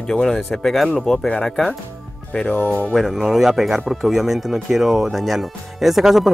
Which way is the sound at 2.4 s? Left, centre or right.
Left.